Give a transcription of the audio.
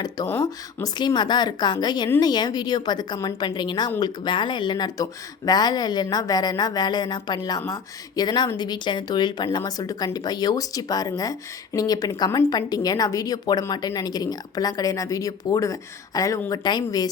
அர்த்தம். முஸ்லீமாக தான் இருக்காங்க. என்ன ஏன் வீடியோ பார்த்து கமெண்ட் பண்ணுறீங்கன்னா உங்களுக்கு வேலை இல்லைன்னு அர்த்தம். வேலை இல்லைன்னா வேறு எதனா வேலை எதனா பண்ணலாமா, எதனா வந்து வீட்டில் எதனா தொழில் பண்ணலாமா சொல்லிட்டு கண்டிப்பாக யோசித்து பாருங்கள். நீங்கள் இப்போ எனக்கு கமெண்ட் பண்ணிட்டீங்க, நான் வீடியோ போட மாட்டேன்னு நினைக்கிறீங்க. அப்போல்லாம் கிடையாது, நான் வீடியோ போடுவேன். அதனால் உங்கள் டைம் வேஸ்ட்.